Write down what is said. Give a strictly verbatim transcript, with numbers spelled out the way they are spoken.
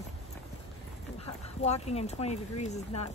Walking in twenty degrees is not